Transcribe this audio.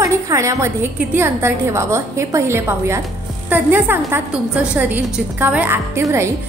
आणि खाण्यामध्ये किती अंतर ठेवावं हे पहिले पाहूयात. तज्ज्ञ सांगतात, तुमचं शरीर जितका वेळ ॲक्टिव्ह राहील.